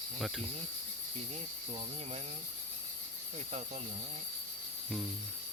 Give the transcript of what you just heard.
มาถึง ปีนี้ตั๋วมันยังมัน เฮ้ย เต่าตั๋วเหลืองนี่